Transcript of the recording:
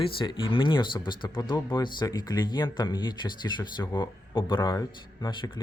І мені особисто подобається, і клієнтам її частіше всього обирають наші клієнти.